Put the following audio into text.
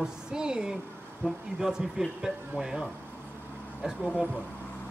Siy pou m idantifye pèp mwen an. Èske ou konprann?